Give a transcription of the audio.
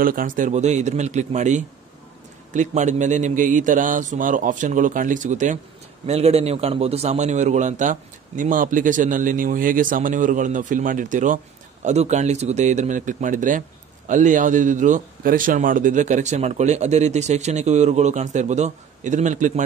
ಕಾಣಿಸ್ತಾ ಇರ್ಬೋದು, ಇದ್ರ ಮೇಲೆ ಕ್ಲಿಕ್ ಮಾಡಿ. ಕ್ಲಿಕ್ ಮಾಡಿದ ಮೇಲೆ ನಿಮಗೆ ಈ ಥರ ಸುಮಾರು ಆಪ್ಷನ್ಗಳು ಕಾಣಲಿಕ್ಕೆ ಸಿಗುತ್ತೆ. ಮೇಲ್ಗಡೆ ನೀವು ಕಾಣ್ಬೋದು ಸಾಮಾನ್ಯ ವಿವರಗಳು ಅಂತ. ನಿಮ್ಮ ಅಪ್ಲಿಕೇಶನ್ನಲ್ಲಿ ನೀವು ಹೇಗೆ ಸಾಮಾನ್ಯ ವಿವರಗಳನ್ನು ಫಿಲ್ ಮಾಡಿರ್ತೀರೋ ಅದು ಕಾಣಲಿಕ್ಕೆ ಸಿಗುತ್ತೆ. ಇದ್ರ ಮೇಲೆ ಕ್ಲಿಕ್ ಮಾಡಿದರೆ ಅಲ್ಲಿ ಯಾವುದಾದ್ರು ಕರೆಕ್ಷನ್ ಮಾಡೋದಿದ್ರೆ ಕರೆಕ್ಷನ್ ಮಾಡ್ಕೊಳ್ಳಿ. ಅದೇ ರೀತಿ ಶೈಕ್ಷಣಿಕ ವಿವರಗಳು ಕಾಣಿಸ್ತಾ ಇರ್ಬೋದು, ಇದ್ರ ಮೇಲೆ ಕ್ಲಿಕ್ ಮಾಡಿ.